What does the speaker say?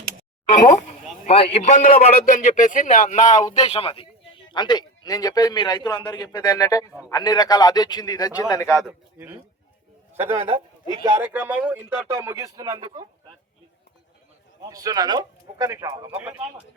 మనము ఇబ్బందులు పడొద్దు అని చెప్పేసి నా ఉద్దేశం అది అంతే. నేను చెప్పేది మీ రైతులందరికీ చెప్పేది ఏంటంటే అన్ని రకాల అది వచ్చింది ఇది వచ్చింది అని కాదు. అర్థమైందా? ఈ కార్యక్రమం ఇంతటితో ముగిస్తున్నందుకు ఇస్తున్నాను. ఒక్క నిమిషం, ఒక్క నిమిషం.